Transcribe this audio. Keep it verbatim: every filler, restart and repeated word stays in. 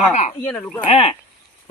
એને લુગડા. હે.